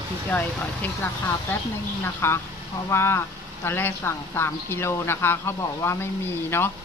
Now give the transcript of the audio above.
พี่จอยขอเช็คราคาแป๊บนึงนะคะ เพราะว่าตอนแรกสั่ง 3 กิโลนะคะ เขาบอกว่าไม่มีเนาะ